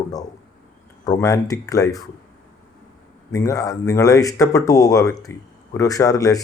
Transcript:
ഉണ്ടാവും. Romantic life, നിങ്ങളെ ഇഷ്ടപ്പെട്ടു പോകുക ആ വ്യക്തി. ഒരുപക്ഷെ ആ റിലേഷൻ.